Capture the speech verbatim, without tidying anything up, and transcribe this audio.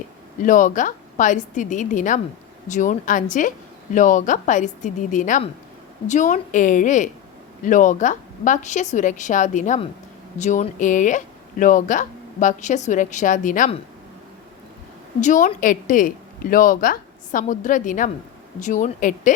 ലോക പരിസ്ഥിതി ദിനം. ജൂൺ അഞ്ച് ലോക പരിസ്ഥിതി ദിനം. ജൂൺ ഏഴ് ലോക ഭക്ഷ്യസുരക്ഷാ ദിനം. ജൂൺ ഏഴ് ലോക ഭക്ഷ്യസുരക്ഷാ ദിനം. ജൂൺ എട്ട് ലോക സമുദ്ര ദിനം. ജൂൺ എട്ട്.